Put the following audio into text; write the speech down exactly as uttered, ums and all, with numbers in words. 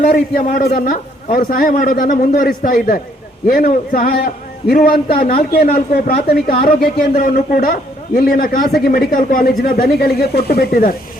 ರೀತಿಯ ಮಾಡೋದನ್ನ ಅವರು ಸಹಾಯ ಮಾಡೋದನ್ನ ಮುಂದುವರಿಸ್ತಾ ಇದ್ದಾರೆ. ಏನು ಸಹಾಯ ಇರುವಂತ ನಾಲ್ಕೇ ನಾಲ್ಕು ಪ್ರಾಥಮಿಕ ಆರೋಗ್ಯ ಕೇಂದ್ರವನ್ನು ಕೂಡ ಇಲ್ಲಿನ ಖಾಸಗಿ ಮೆಡಿಕಲ್ ಕಾಲೇಜಿನ ದನಿಗಳಿಗೆ ಕೊಟ್ಟು ಬಿಟ್ಟಿದ್ದಾರೆ.